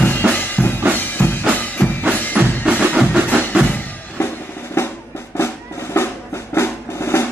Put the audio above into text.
(no speech)